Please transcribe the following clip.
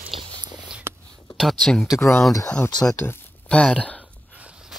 Touching the ground outside the pad.